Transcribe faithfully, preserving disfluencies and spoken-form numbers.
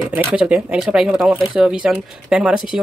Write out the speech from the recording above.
Next पे चलते हैं। एंड इसका प्राइस मैं बताऊँ आपका, इस we seven pen हमारा सिक्सटी।